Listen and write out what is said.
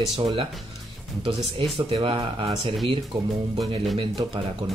Sola. Entonces esto te va a servir como un buen elemento para conocer.